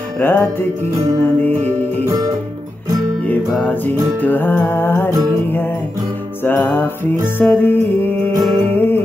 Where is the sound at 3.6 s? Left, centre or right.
Left.